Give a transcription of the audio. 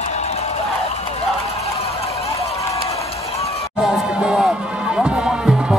Balls can go out. Number one game ball.